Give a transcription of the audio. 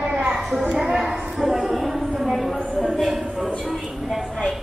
こちらが原因となりますのでご注意ください。